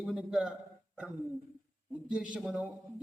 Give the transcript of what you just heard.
దేవుని యొక్క ఉద్దేశమును.